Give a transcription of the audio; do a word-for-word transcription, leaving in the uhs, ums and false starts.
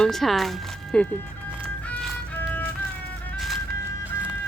น้องชาย